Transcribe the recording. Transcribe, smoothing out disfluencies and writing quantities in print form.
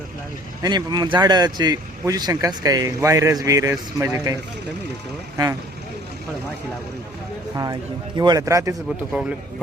नाही नाही, पण मग झाडाची पोझिशन कसं काय? व्हायरस बिरस म्हणजे काय? कमी त्याच्यावर. फळ माशी लागू. हां, हिवाळ्यात राहतेच तो प्रॉब्लेम.